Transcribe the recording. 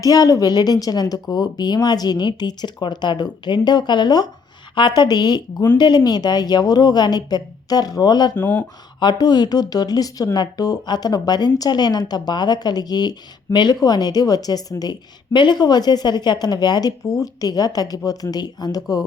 పద్యాలు వెల్లడించినందుకు భీమాజీని టీచర్ కొడతాడు. రెండవ కలలో అతడి గుండెల మీద ఎవరో గాని పెద్ద రోలర్ను అటు ఇటు దొర్లిస్తున్నట్టు అతను భరించలేనంత బాధ కలిగి మెలకు అనేది వచ్చేస్తుంది. మెలకు వచ్చేసరికి అతని వ్యాధి పూర్తిగా తగ్గిపోతుంది. అందుకు.